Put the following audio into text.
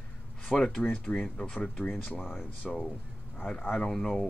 For the 3-inch line. So I don't know.